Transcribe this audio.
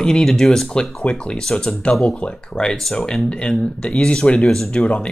What you need to do is click quickly. So it's a double click, right? So, and the easiest way to do it is to do it on the